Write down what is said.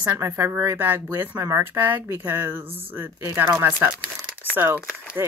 Sent my February bag with my March bag because it got all messed up. So